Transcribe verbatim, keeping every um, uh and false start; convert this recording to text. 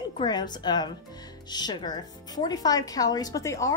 Grams of sugar, forty-five calories, but they are